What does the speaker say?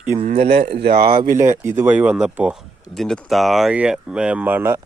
ഇന്നലെ രാവിലെ ഇതുവഴി വന്നപ്പോൾ ഇതിന്റെ താഴെ മണ.